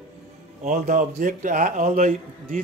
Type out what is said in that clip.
All the objects are, these.